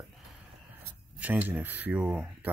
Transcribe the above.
Changing the fuel.